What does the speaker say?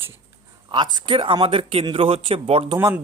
আজকের আমাদের কেন্দ্র হচ্ছে বর্ধমান।